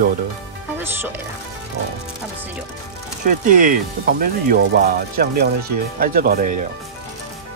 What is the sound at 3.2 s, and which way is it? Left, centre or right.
Speech, right.